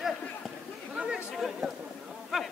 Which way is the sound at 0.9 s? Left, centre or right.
Centre.